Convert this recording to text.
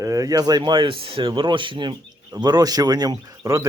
Я займаюся вирощуванням.